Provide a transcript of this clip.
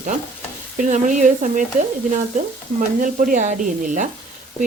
പിന്നെ നമ്മൾ ഈ ഒരു സമയത്ത് ഇതിനകത്ത് മഞ്ഞൾപ്പൊടി ആഡ് ചെയ്യുന്നില്ല.